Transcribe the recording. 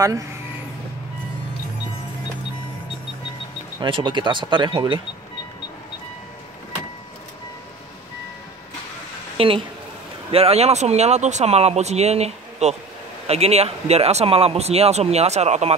Mari coba kita starter ya mobilnya. Ini DRL-nya langsung menyala tuh sama lampu sini nih. Tuh, kayak gini ya, DRL sama lampu sini langsung menyala secara otomatis.